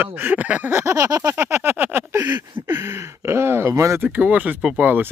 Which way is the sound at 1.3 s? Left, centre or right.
Right.